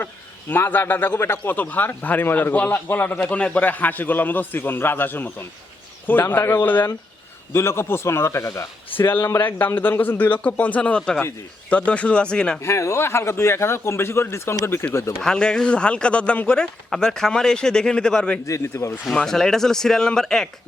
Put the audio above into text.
মাজাটা দেখো এটা কত ভার, ভারী মাজার গরু। গলাটা দেখো না একবারে হাসি গলার মতো চিকন, রাজহাঁসের মতন। খুবই ভারী। দামটা একবার বলে দেন। 2,55,000 টাকা গা। সিরিয়াল নাম্বার 1, দাম নির্ধারণ করছেন 2,55,000 টাকা। জি। দরদামের সুযোগ আছে কিনা? হ্যাঁ, ও হালকা 2-1 হাজার কম বেশি করে ডিসকাউন্ট করে বিক্রি করে দেবো। হালকা কিছু হালকা দরদাম করে আপনার খামারে এসে দেখে নিতে পারবে। জি, নিতে পারবে, সমস্যা। মাশাআল্লাহ, এটা ছিল সিরিয়াল নাম্বার 1।